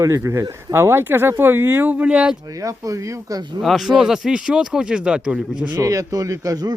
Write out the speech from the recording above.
Толік, блядь. А Ванька вже повів, блядь. А я повів, кажу. А що, за свій счет хочеш дати, Толіку, чи що? Ні, я Толі кажу,